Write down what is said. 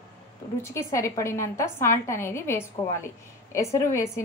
రుచికి సరిపడినంత సాల్ట్ అనేది వేసుకోవాలి. ఎసరు వేసి.